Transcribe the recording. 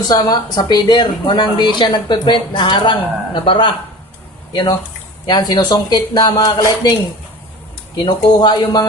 Sa feeder, munang di siya nagpe-print, naharang, nabara. Yan o. Yan, sinusungkit na mga ka-lightning. Kinukuha yung mga